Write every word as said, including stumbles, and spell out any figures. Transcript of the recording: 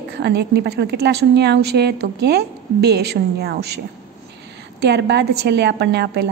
અને એકની પાછળ કેટલા શૂન્ય આવશે? તો કે બે શૂન્ય આવશે. ત્યારબાદ છેલ્લે આપણને આપેલા.